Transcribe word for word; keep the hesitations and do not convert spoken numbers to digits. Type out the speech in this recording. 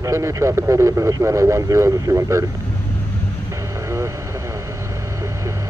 Continue traffic holding the position runway one zero is a C one thirty.